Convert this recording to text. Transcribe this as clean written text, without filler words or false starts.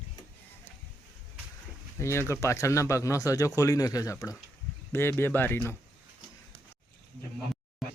અહીંયા આગળ પાછળના ભાગનો સજો ખોલી નાખ્યો છે આપણે, બે બે બારીનો.